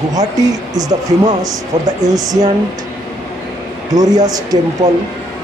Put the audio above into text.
Guwahati is the famous for the ancient glorious temple.